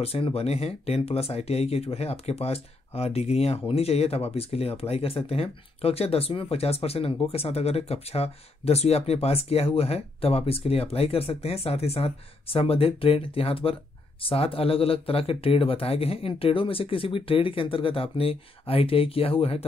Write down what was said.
बने हैं, 10+ ITI के जो है आपके पास डिग्रियां होनी चाहिए, तब आप इसके लिए अप्लाई कर सकते हैं। कक्षा 10वीं में 50% अंकों के साथ अगर कक्षा 10वीं आपने पास किया हुआ है तब आप इसके लिए अप्लाई कर सकते हैं। साथ ही साथ संबंधित ट्रेड, यहाँ पर 7 अलग अलग तरह के ट्रेड बताए गए हैं। इन ट्रेडों में से किसी भी ट्रेड के अंतर्गत आपने ITI किया हुआ है।